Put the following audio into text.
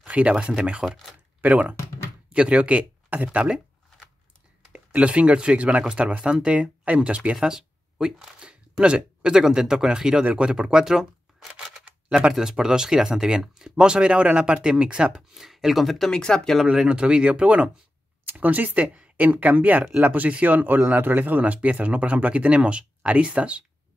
Gira bastante mejor. Pero bueno, yo creo que aceptable. Los finger tricks van a costar bastante. Hay muchas piezas. Uy, no sé, estoy contento con el giro del 4x4. La parte 2x2 gira bastante bien. Vamos a ver ahora la parte mix-up. El concepto mix-up ya lo hablaré en otro vídeo, pero bueno, consiste en cambiar la posición o la naturaleza de unas piezas, ¿no? Por ejemplo, aquí tenemos aristas.